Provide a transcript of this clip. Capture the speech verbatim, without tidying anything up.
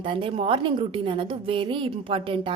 ಅಂದರೆ morning routine ಅನ್ನೋದು very important.